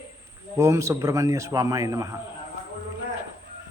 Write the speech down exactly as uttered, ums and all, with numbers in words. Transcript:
ఓం సుబ్రహ్మణ్య స్వామి నమః.